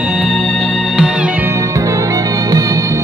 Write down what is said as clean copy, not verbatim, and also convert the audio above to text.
(no speech)